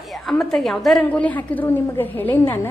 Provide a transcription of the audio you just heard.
ಮತ್ತು ಯಾವುದೇ ರಂಗೋಲಿ ಹಾಕಿದ್ರು ನಿಮಗೆ ಹೇಳೇನಿ ನಾನು.